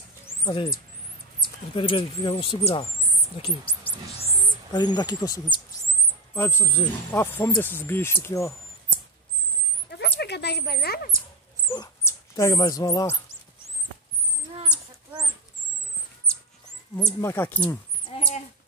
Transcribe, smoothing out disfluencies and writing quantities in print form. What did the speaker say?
Peraí. Peraí, peraí, eu vou segurar. Daqui. Peraí, daqui que eu seguro. Olha pra vocês verem. Olha a fome desses bichos aqui, ó. Eu posso pegar mais de banana? Pega mais uma lá. Nossa, quanto? Muito macaquinho. É.